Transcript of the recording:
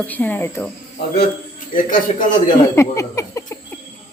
लक्ष नाही तो. अगं, एका सेकंदात गेला तो.